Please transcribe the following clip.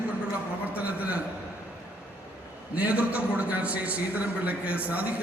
കൊണ്ടുള്ള പ്രവർത്തനത്തിന് നേതൃത്വം കൊടുക്കാൻ ശ്രീ ശ്രീധരൻപിള്ളയ്ക്ക് സാധിക്കും.